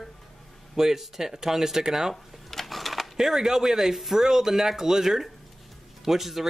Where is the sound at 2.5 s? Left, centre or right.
Centre.